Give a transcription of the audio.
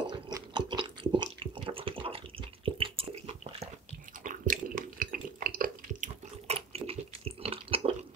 (no speech)